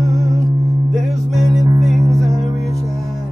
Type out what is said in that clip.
There's many things I wish I.